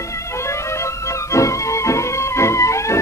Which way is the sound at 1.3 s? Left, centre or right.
Left.